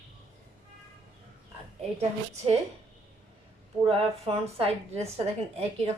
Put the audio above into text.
আর এইটা হচ্ছে পুরা ফ্রন্ট সাইড ড্রেসটা দেখেন একই রকম।